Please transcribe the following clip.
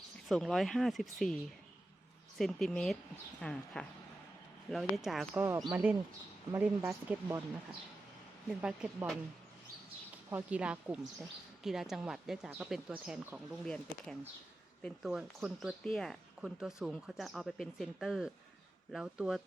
สูง154เซนติเมตรค่ะ แล้วยายจ๋าก็มาเล่นบาสเกตบอลนะคะ เล่นบาสเกตบอล พอกีฬากลุ่มกีฬาจังหวัดยายจ๋าก็เป็นตัวแทนของโรงเรียนไปแข่ง เป็นตัวคนตัวเตี้ย คนตัวสูงเขาจะเอาไปเป็นเซนเตอร์ แล้วตัว